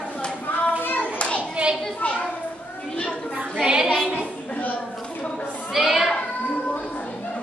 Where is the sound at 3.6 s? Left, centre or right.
Right.